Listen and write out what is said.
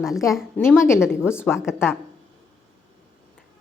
ಚಾನಲ್ಗೆ ನಿಮಗೆಲ್ಲರಿಗೂ ಸ್ವಾಗತ.